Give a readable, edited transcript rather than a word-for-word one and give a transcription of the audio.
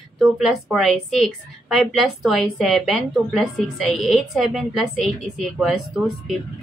2 plus 4 ay 6. 5 plus 2 ay 7. 2 plus 6 ay 8. 7 plus 8 is equals to 15.